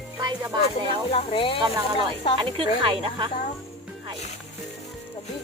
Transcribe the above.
ใกล้จะบานแล้วกำลังอร่อย อันนี้คือไข่นะคะ ไข่